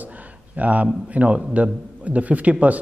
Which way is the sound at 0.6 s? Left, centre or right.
Right.